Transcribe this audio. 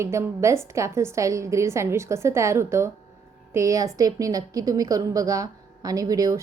एकदम best cafe style grill sandwich कसं तयार होतं ते या स्टेपनी नक्की तुम्ही करून बघा आणि व्हिडिओ.